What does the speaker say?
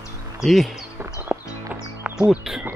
I put.